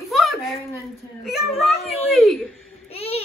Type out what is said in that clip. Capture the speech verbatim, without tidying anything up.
Look! They got Rocket League!